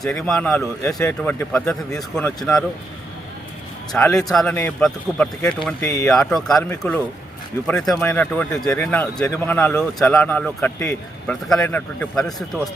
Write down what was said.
జరిమానాలు వేసేటువంటి పద్ధతి తీసుకొని వచ్చినారు. చాలీ చాలని బతుకు బ్రతికేటువంటి ఈ ఆటో కార్మికులు విపరీతమైనటువంటి జరిమానాలు, చలానాలు కట్టి బ్రతకలేనటువంటి పరిస్థితి.